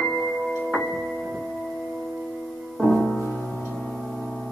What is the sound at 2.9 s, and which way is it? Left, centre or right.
Music, centre.